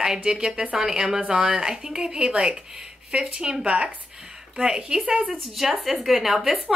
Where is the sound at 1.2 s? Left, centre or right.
Right.